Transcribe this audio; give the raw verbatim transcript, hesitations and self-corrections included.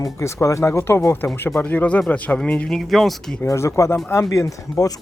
Mógł je składać na gotowo, te muszę bardziej rozebrać, trzeba wymienić w nich wiązki, ponieważ dokładam ambient boczku.